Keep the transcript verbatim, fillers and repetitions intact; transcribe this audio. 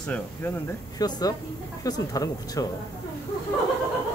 휘었는데? 휘었어? 휘었으면 다른 거 붙여.